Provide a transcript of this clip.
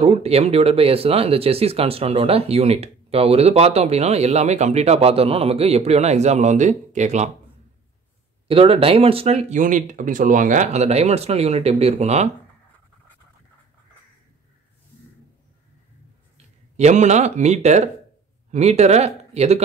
Root M divide by S தான் இந்த செஸ்ஸிஸ் கான்ஸ்டன்டோட unit. ஒரு இது பார்த்தோம் அப்படின்னா எல்லாமே கம்ப்ளீட்டாக பார்த்தோம்னா நமக்கு எப்படி வேணால் எக்ஸாமில் வந்து கேட்கலாம். இதோட டைமென்ஷனல் யூனிட் அப்படின்னு சொல்லுவாங்க. அந்த டைமென்ஷனல் யூனிட் எப்படி இருக்குன்னா, எம்னா மீட்டர், மீட்டரை எதுக்கு